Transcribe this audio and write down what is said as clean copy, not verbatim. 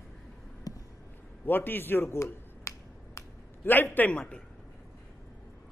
What is your goal life time માટે?